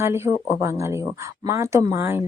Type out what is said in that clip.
বাঙালি হোক অবাঙালি হোক, মা তো মাই।